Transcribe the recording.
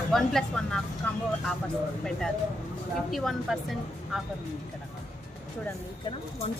1+1 combo offers పెట్టారు. 51% offer ఉంది ఇక్కడ. చూడండి, ఇక్కడ 1.